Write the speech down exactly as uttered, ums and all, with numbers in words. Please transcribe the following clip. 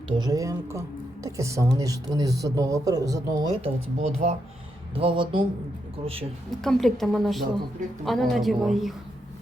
Тоже М-ка. Таке саме, вони ж вони з одного з одного этого, це було два, два в одному, короче, Комплектом вона да, йшла. А ну комплектом пара була. надівай їх.